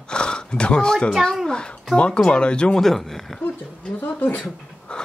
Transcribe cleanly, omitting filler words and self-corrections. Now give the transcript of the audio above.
どうした？父ちゃんは。マーク笑い上手だよね。父ちゃん、野沢父ちゃん。